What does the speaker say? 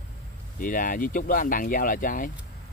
Vậy là di chúc đó anh bàn giao là cho ai?